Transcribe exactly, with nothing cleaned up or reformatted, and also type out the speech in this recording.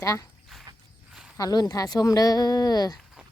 จ้ะ ถ้ารุ่นถ้าชมเด้อ